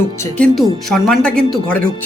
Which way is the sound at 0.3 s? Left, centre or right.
Centre.